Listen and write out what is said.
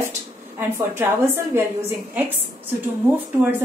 And for traversal we are using X. So to move towards the